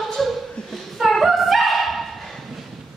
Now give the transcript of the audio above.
Feroce!